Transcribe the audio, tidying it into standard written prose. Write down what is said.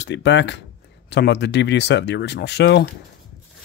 The back, talking about the DVD set of the original show.